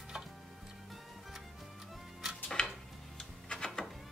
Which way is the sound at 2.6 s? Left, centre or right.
Centre.